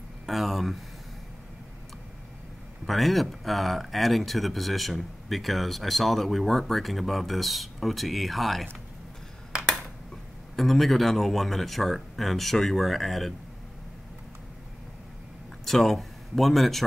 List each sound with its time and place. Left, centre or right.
0.3 s speech: centre
2.9 s speech: centre
10.5 s speech: centre
15.6 s speech: centre